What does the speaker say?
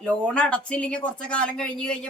Loan അടച്ചില്ലെങ്കിൽ കുറച്ച് കാലം കഴിഞ്ഞ് കഴിഞ്ഞാൽ.